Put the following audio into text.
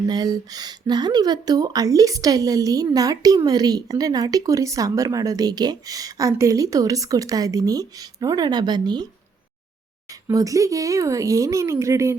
ನಾನಿವತ್ತು ಹಳ್ಳಿ ಸ್ಟೈಲಲ್ಲಿ ನಾಟಿ ಮರಿ ಅಂದರೆ ನಾಟಿ ಕುರಿ ಸಾಂಬಾರು ಮಾಡೋದು ಹೇಗೆ ಅಂತೇಳಿ ತೋರಿಸ್ಕೊಡ್ತಾ ಇದ್ದೀನಿ. ನೋಡೋಣ ಬನ್ನಿ. ಮೊದಲಿಗೆ ಏನೇನು ಇಂಗ್ರೀಡಿಯೆಂಟ್.